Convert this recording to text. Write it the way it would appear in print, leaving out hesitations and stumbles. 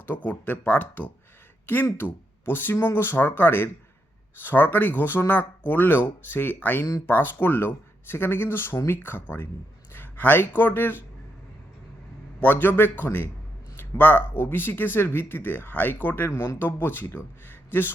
করতে পারত, কিন্তু পশ্চিমবঙ্গ সরকারের সরকারি ঘোষণা করলেও, সেই আইন পাস করলেও সেখানে কিন্তু সমীক্ষা করেনি। হাইকোর্টের পর্যবেক্ষণে বা ওবিসি কেসের ভিত্তিতে হাইকোর্টের মন্তব্য ছিল যে।